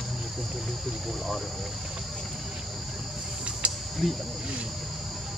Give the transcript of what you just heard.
នេះ។